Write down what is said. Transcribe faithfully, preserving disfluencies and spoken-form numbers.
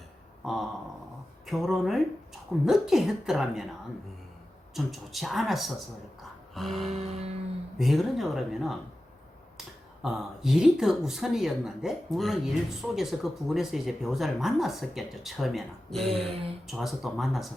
어, 결혼을 조금 늦게 했더라면은 음. 좀 좋지 않았었을까. 아. 음. 왜 그러냐 그러면은 어, 일이 더 우선이었는데 물론 일 속에서 그 부분에서 이제 배우자를 만났었겠죠, 처음에는. 예. 좋아서 또 만났었.